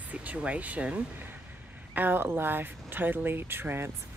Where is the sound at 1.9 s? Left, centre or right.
Right.